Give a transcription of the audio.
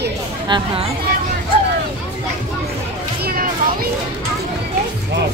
Uh-huh.